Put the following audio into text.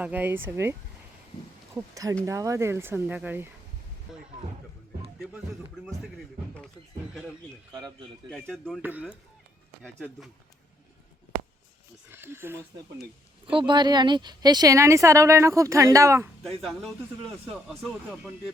जागा आहे ही सगळी. खूप थंडावा देईल संध्याकाळी. ते पण ते झोपडी मस्त केलेली, पण पावसात सगळं खराब केलं. खराब झालं ते. त्याच्यात दोन टेबल, ह्याच्यात दोन. इथे मस्त आहे पण. खूप भारी. आणि हे शेणाने सारवलंय ना, खूप थंडावा. काही चांगलं होतं सगळं, असं असं होतं, पण ते.